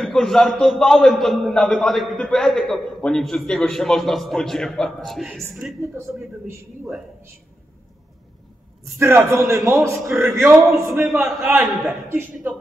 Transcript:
Tylko żartowałem to na wypadek, gdyby Edek, to po nim wszystkiego się można spodziewać. Sprytnie to sobie wymyśliłeś. Zdradzony mąż krwią zmywa hańbę. Gdzieś ty to